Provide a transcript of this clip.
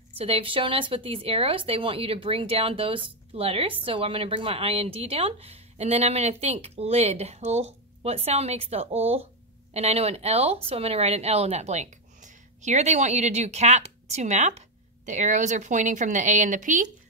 So they've shown us with these arrows, they want you to bring down those letters. So I'm going to bring my IND down, and then I'm going to think lid. L. What sound makes the L? And I know an L, so I'm going to write an L in that blank. Here they want you to do cap to map. The arrows are pointing from the A and the P.